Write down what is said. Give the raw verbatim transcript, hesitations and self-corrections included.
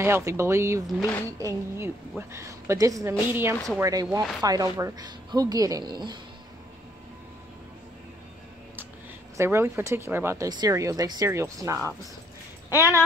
Healthy, believe me and you. But this is a medium to where they won't fight over who get any. They're really particular about their cereal. They cereal snobs. Anna.